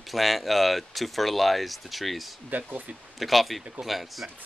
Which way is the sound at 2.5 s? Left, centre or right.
Right.